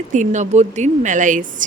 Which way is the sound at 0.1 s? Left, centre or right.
Right.